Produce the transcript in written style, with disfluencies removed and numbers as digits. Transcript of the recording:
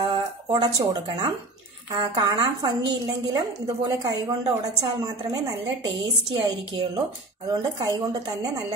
ഉടച്ചു കൊടുക്കണം. കാണാൻ ഭംഗിയില്ലെങ്കിലും ഇതുപോലെ കൈകൊണ്ട് ഉടച്ചാൽ മാത്രമേ നല്ല ടേസ്റ്റി ആയിരിക്കുകയുള്ളൂ. അതുകൊണ്ട് കൈകൊണ്ട് തന്നെ നല്ല